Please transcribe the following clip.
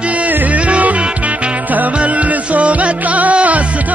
ተመልሶ መጣ።